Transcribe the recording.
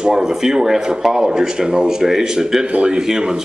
One of the few anthropologists in those days that did believe humans